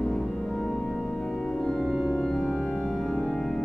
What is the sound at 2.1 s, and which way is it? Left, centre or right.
Organ, centre.